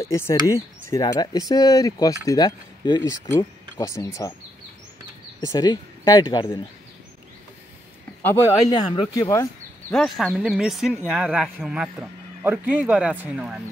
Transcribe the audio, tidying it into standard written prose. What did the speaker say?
यसरी छिराएर यसरी कसिदिँदा यो स्क्रु कसिन्छ। यसरी टाइट गरिदिनु। अब अहिले हाम्रो के भयो, जस्ट हामीले मेसिन यहाँ राख्यौँ मात्र, अरू केही गरेका छैनौँ हामीले।